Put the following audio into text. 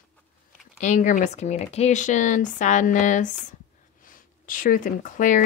Anger, miscommunication, sadness, truth and clarity.